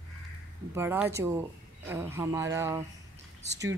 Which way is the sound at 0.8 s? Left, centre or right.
Centre.